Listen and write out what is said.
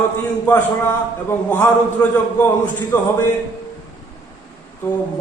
আরতি, উপাসনা এবং মহারুদ্রযজ্ঞ অনুষ্ঠিত হবে। তো